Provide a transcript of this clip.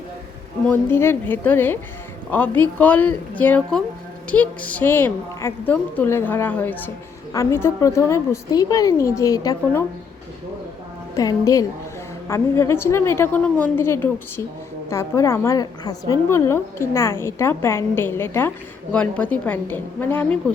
মন্দিরের ভেতরে অবিকল যেরকম ঠিক সেম একদম তুলে ধরা হয়েছে। আমি তো প্রথমে বুঝতেই পারিনি যে এটা কোনো প্যান্ডেল, আমি ভেবেছিলাম এটা কোনো মন্দিরে ঢুকছি। তারপর আমার হাজব্যান্ড বলল কি না, এটা প্যান্ডেল, এটা গণপতি প্যান্ডেল। মানে আমি।